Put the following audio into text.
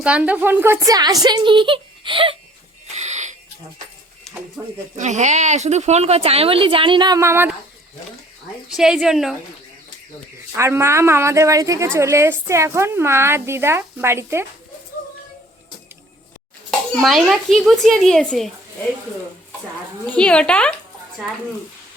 কান্ত phone করছে, আসেনি। হ্যাঁ, শুধু ফোন করছে। আমি বলি জানি না মামা, সেই জন্য। আর মা মামাদের বাড়ি থেকে চলে এসছে এখন, মা আর দিদা বাড়িতে। মাইমা কি গুছিয়ে দিয়েছে? কি ওটা? চাটনি।